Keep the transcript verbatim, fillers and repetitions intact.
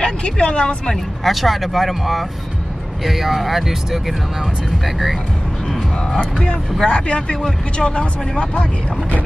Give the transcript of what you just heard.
I can keep your allowance money. I tried to bite them off. Yeah, y'all, I do still get an allowance. Isn't that great? Mm, I can be unfit. Girl, I be unfit with, with your allowance money in my pocket. I'm okay.